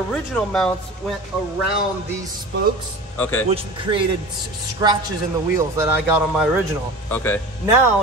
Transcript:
Original mounts went around these spokes, which created scratches in the wheels that I got on my original. Okay. Now